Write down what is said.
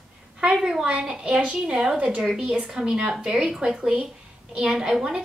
Hi everyone, as you know, the Derby is coming up very quickly, and I wanted